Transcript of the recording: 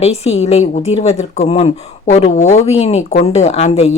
கடைசி இலை உதிர்வதற்கு முன் ஒரு ஓவியனை கொண்டு அந்த